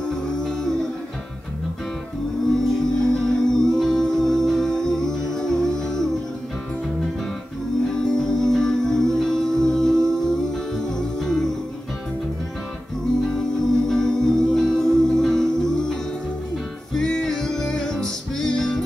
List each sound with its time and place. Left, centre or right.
0.1 s music: centre
2.7 s music: centre
7.9 s music: centre
13.2 s music: centre